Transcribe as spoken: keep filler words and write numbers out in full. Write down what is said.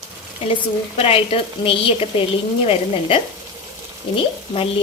നല്ല സൂപ്പറായിട്ട് നെയ്യൊക്കെ തെളിഞ്ഞ് വരുന്നുണ്ട്. ഇനി മല്ലി.